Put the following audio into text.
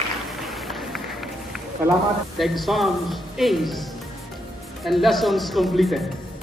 Salamat. The exams aced and lessons completed.